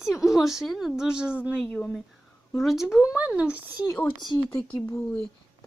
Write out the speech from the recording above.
Ці машини дуже знайомі. Вроде бы у мене всі оці такі були.